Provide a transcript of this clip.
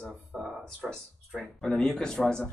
Of stress, strain. When the mucus dries up.